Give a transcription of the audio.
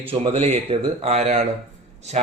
ചുമതലയേറ്റത് ആരാണ്?